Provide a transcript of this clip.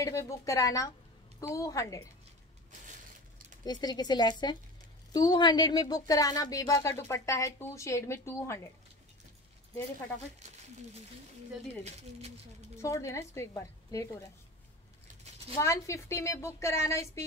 में बुक कराना 200। इस तरीके से लेस है, 200 में बुक कराना। बेबा का दुपट्टा है, 2 शेड में 200। दे दे फटाफट, जल्दी दे दे, छोड़ देना इसको एक बार, लेट हो रहा है। 150 में बुक कराना इस।